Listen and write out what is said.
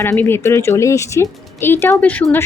আমি ভেতরে চলে এসেছি। এইটাও বেশ সুন্দর।